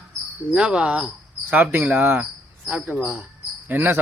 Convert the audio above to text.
என்னப்பா? சாப்பிட்டீங்களா? சாப்பிட்டேன்பா. என்ன?